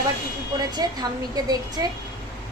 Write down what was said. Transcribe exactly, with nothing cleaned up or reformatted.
আবার টুপি পরেছে, ঠাম্মিকে দেখছে।